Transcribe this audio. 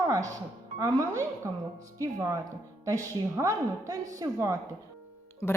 Кашу, а маленькому співати та ще й гарно танцювати.